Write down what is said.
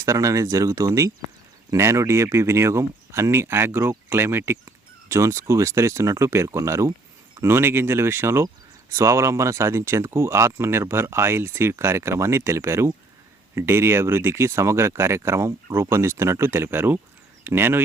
విస్తరణ అనేది జరుగుతోంది. నానో డిఏపి వినియోగం అన్ని ఆగ్రో క్లైమేటిక్ జోన్స్కు విస్తరిస్తున్నట్లు పేర్కొన్నారు. నూనె గింజల విషయంలో స్వావలంబన సాధించేందుకు ఆత్మనిర్భర్ ఆయిల్ సీడ్ కార్యక్రమాన్ని తెలిపారు. డైరీ అభివృద్ధికి సమగ్ర కార్యక్రమం రూపొందిస్తున్నట్లు తెలిపారు. నానో.